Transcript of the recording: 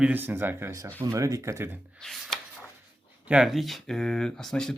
Bilirsiniz arkadaşlar. Bunlara dikkat edin. Geldik. Aslında işte.